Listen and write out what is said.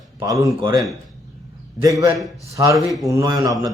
পালন করেন, দেখবেন সার্বিক উন্নয়ন আপনাদের।